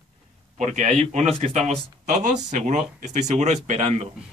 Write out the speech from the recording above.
Porque hay unos que estamos todos, seguro, estoy seguro, esperando.